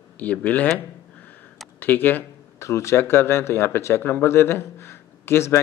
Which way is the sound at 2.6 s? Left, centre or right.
Left.